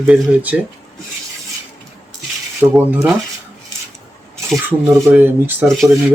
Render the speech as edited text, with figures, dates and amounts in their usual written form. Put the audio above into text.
বের হয়েছে। তো বন্ধুরা, খুব সুন্দর করে মিক্সার করে নেবেন।